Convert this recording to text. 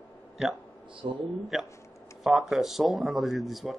Ja. Sol. Ja. Vaak sol, en dat is hier die zwarte.